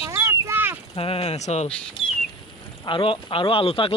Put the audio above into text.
হ্যাঁ চল, আরো আরো আলু থাকলে।